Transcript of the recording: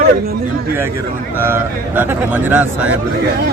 MP ಆಗಿರುವಂಥ doctor Manjunath ಸಾಹೇಬರಿಗೆ.